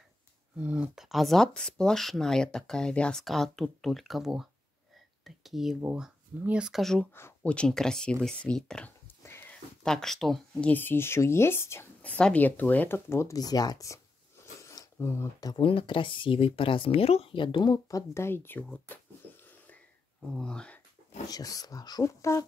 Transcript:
Вот. А зад сплошная такая вязка, а тут только во такие во. Ну, я скажу, очень красивый свитер. Так что, если еще есть, советую этот вот взять. Вот, довольно красивый по размеру, я думаю, подойдет. О, сейчас сложу так.